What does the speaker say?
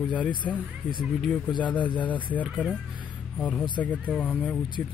गुजारिश है कि इस वीडियो को ज़्यादा से ज़्यादा शेयर करें और हो सके तो हमें उचित।